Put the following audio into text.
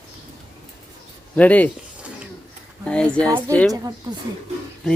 Ready? এই যে ice cream.